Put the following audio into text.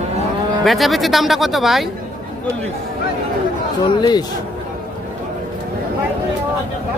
বেচা বেচি দামটা কত ভাই? 40।